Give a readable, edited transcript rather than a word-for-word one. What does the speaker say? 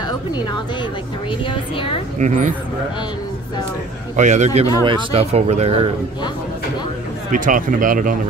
Opening all day, like the radio's here. Mm-hmm. And so. Oh yeah, they're giving away stuff over there. And be talking about it on the